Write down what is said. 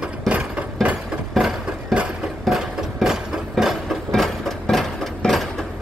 (no speech)